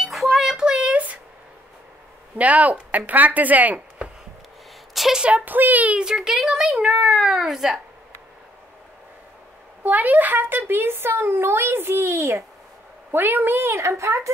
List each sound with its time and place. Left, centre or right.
0.0 s a sound: centre; by 1.2 s right
2.3 s speech: right
4.9 s a sound: centre
5.2 s speech: right
6.0 s speech: centre
9.8 s a child's voice: right
13.1 s a woman's voice: right